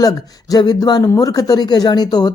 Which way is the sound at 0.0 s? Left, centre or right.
Left.